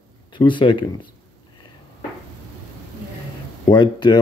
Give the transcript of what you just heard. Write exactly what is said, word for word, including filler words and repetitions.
Two seconds. White. Uh,